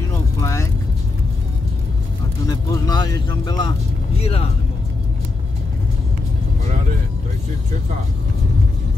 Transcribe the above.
Flek a to nepozná, že tam byla díra, nebo... Kamaráde, to jsi v Čechách.